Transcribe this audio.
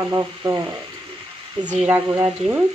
অলপ জিৰা গুড়া দিম।